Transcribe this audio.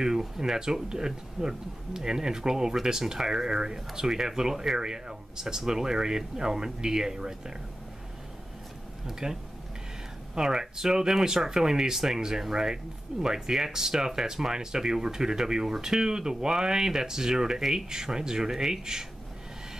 And that's an integral over this entire area. So we have little area elements. That's the little area element dA right there. Okay. All right, so then we start filling these things in, right? Like the x stuff, that's minus w over 2 to w over 2. The y, that's 0 to h, right? 0 to h.